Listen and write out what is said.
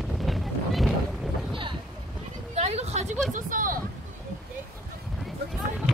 나 이거 가지고 있었어.